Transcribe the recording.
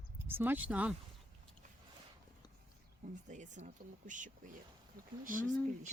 Смачна. Мені здається, на тому кущику є крупніші, спіліші.